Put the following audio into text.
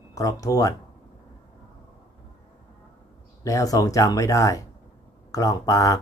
ครบถ้วน แล้วทรงจำไว้ได้ คล่องปาก